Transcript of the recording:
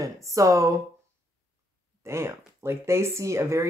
So, damn, like they see a very